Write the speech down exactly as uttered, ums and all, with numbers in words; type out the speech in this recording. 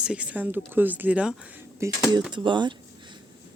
seksen dokuz lira bir fiyatı var.